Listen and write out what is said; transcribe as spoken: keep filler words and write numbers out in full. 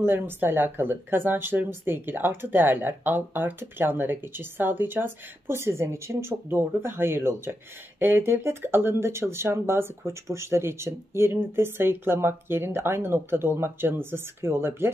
Konularımızla alakalı, kazançlarımızla ilgili artı değerler, artı planlara geçiş sağlayacağız. Bu sizin için çok doğru ve hayırlı olacak. E, devlet alanında çalışan bazı koç burçları için yerinde sayıklamak, yerinde aynı noktada olmak canınızı sıkıyor olabilir.